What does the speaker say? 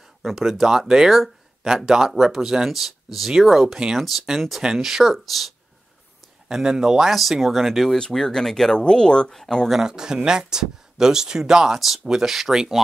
We're going to put a dot there. That dot represents 0 pants and 10 shirts. And then the last thing we're going to do is we are going to get a ruler and we're going to connect those two dots with a straight line.